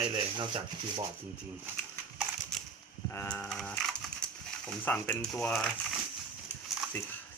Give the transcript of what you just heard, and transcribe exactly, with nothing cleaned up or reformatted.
ได้เลย นอกจากคีย์บอร์ดจริงๆอ่า ผมสั่งเป็นตัว สี